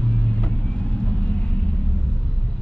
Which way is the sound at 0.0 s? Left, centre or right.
Centre.